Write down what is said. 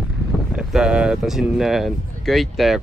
Et ta siin köite ja.